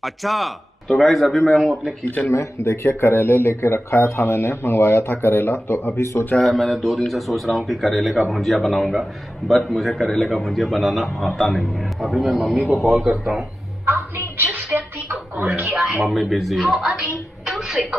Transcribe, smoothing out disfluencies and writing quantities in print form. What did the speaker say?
अच्छा। तो गाइज अभी मैं हूँ अपने किचन में। देखिए करेले लेके रखा था, मैंने मंगवाया था करेला। तो अभी सोचा है, मैंने 2 दिन से सोच रहा हूँ कि करेले का भुंजिया बनाऊंगा, बट मुझे करेले का भुंजिया बनाना आता नहीं है। अभी मैं मम्मी को कॉल करता हूँ। आपने जिस व्यक्ति को कॉल किया है मम्मी बिजी है, वो अभी दूसरे।